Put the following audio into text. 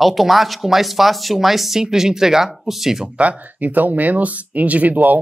automático, mais fácil, mais simples de entregar possível, tá? Então, menos individual.